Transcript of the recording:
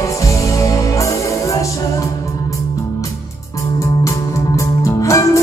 Under pressure.